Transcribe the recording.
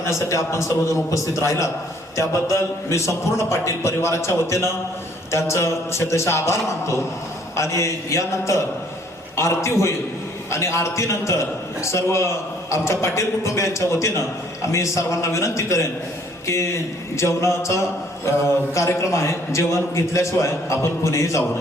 करण्यासाठी आपण सर्वजण उपस्थित राहिलात, त्याबद्दल मी संपूर्ण पाटील परिवाराच्या वतीनं त्यांचं शतशः आभार मानतो. आणि यानंतर आरती होईल आणि आरतीनंतर सर्व आमच्या पाटील कुटुंबियांच्या वतीनं आम्ही सर्वांना विनंती करेन की जेवणाचा कार्यक्रम आहे, जेवण घेतल्याशिवाय आपण कुणीही जाऊ नये.